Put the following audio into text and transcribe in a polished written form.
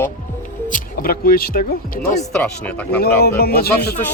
A brakuje ci tego? No strasznie tak naprawdę, No, mam nadzieję, bo zawsze coś.